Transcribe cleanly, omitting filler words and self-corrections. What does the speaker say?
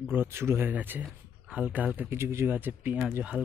Growth শুরু হয়ে গেছে। হালকা হালকা কিছু কিছু গাছে পেঁয়াজ হালকা।